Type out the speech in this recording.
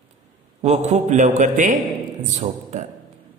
व खूप लवकर ते झोपतात.